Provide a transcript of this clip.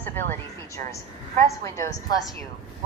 Accessibility features. Press Windows plus U.